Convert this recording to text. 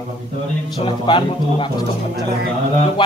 Assalamualaikum warahmatullahi.